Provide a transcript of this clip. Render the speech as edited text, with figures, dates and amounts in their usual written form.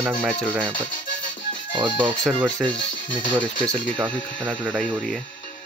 खतरनाक मैच चल रहा है यहाँ पर और बॉक्सर वर्सेस मिथक और स्पेशल की काफ़ी खतरनाक लड़ाई हो रही है।